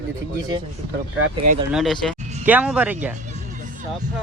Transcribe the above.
થઈ ગઈ છે, થોડુંક ટ્રાફિક આગળ નડે છે. કેમ ઊભા રહી ગયા?